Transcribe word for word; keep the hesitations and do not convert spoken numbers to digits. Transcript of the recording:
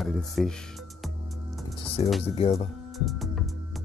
The fish. Get yourselves together.